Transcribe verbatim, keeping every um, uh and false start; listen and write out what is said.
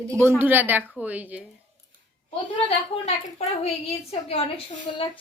বন্ধুরা দেখো, এই যে বন্ধুরা দেখো, নাকের পরা হয়ে গিয়েছে, ওকে অনেক সুন্দর লাগছে।